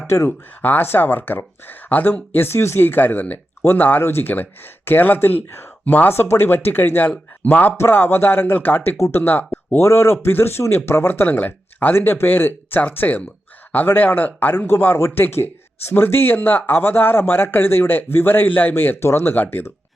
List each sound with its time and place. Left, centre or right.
0.3 s speech: left
5.8 s speech: left
9.7 s speech: left
11.1 s speech: left
11.9 s speech: left
14.9 s speech: left
15.9 s speech: left